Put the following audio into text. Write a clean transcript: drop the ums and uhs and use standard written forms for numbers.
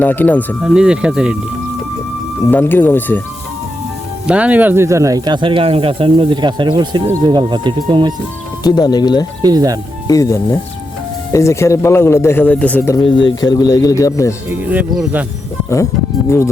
না কিনে আনছেন? নিজের খেতে রেডি। ধান কিরকম হয়েছে? ধান এবার দিতে নাই, কাছের গান কাছের নদীর কাছের পড়ছিল, জোগাল পাতি একটু কম হয়েছে। কি ধান এগুলো? কি ধান? ইরি ধান না? এই যে খেরের পালাগুলো দেখা যাইতেছে, তারপরে এই যে খেরগুলো, এগুলো কি আপনার? এগুলো বোর ধান। হ্যাঁ।